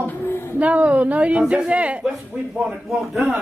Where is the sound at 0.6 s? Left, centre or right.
Right.